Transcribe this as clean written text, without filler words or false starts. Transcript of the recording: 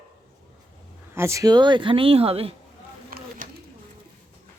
আজকেও এখানেই হবে।